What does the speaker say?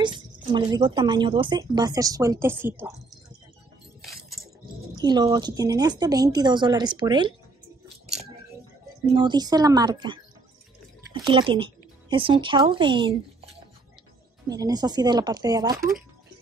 Como les digo, tamaño 12, va a ser sueltecito. Y luego aquí tienen este, $22 por él. No dice la marca. Aquí la tiene. Es un Calvin. Miren, es así de la parte de abajo.